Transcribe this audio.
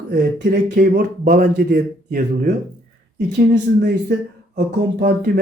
tire keyboard balance diye yazılıyor. İkincisinde ise accompaniment.